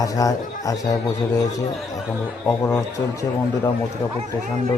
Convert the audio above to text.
আশায় বসে রয়েছে। এখন অবরোধ চলছে বন্ধুরা মথুরাপুর স্টেশন।